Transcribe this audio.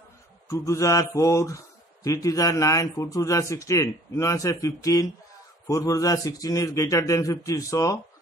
2 twos are 4, 3 threes are 9, 4 twos are 16. ইনো আছে 15, 4 fours are 16 is greater than 15. So